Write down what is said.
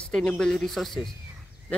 Sustainable resources.